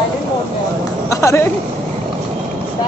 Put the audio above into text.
अरे।